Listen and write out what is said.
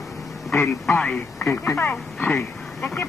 Del PAE. ¿De qué PAE? Sí. ¿De qué?